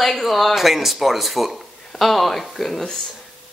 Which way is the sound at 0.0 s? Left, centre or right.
Centre.